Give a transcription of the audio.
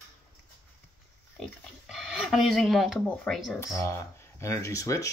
I'm using multiple phrases. Energy Switch.